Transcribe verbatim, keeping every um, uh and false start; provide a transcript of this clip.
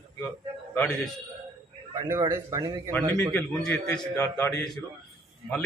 ఇగో దాడి చేసి బండి పడే బండి మీద బండి మీదకి వెళ్ళి గుంజి ఎత్తేసి దా- దాడి చేసిరు. మళ్ళీ.